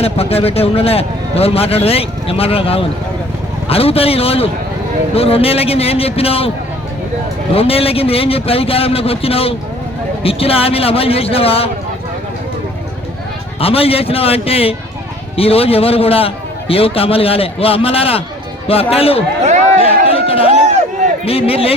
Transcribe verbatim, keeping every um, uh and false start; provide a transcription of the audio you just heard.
పక్క పెట్టే ఉండలే, ఎవరు మాట్లాడదే, ఏం మాట్లాడ కావాలి అడుగుతారు. ఈరోజు నువ్వు రెండేళ్ల కింద ఏం చెప్పినావు? రెండేళ్ల కింద ఏం చెప్పి అధికారంలోకి వచ్చినావు? ఇచ్చిన హామీలు అమలు చేసినావా? అమలు చేసినావా అంటే ఈరోజు ఎవరు కూడా ఏ ఒక్క అమలు కాలే. ఓ అమ్మలారా, ఓ అక్కలు, మీ అక్కలు ఇక్కడ మీ మీరు.